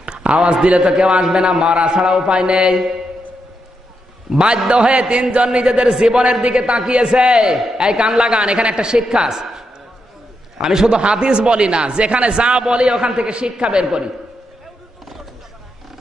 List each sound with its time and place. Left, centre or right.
0.0 s a sound: right
1.1 s a man's voice: centre
2.6 s speech: centre
4.3 s a man's voice: right